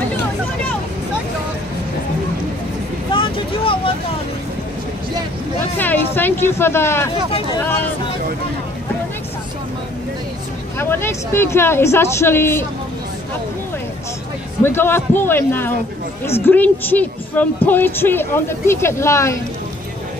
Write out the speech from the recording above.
Sandra, do you want one, darling? Okay, thank you for that. Our next speaker is actually a poet. We got a poem now. It's Green Chip from Poetry on the Picket Line.